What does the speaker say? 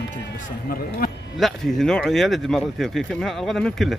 تلد بالسنة مرة؟ لا، في نوع يلد مرتين، في الغنم كله.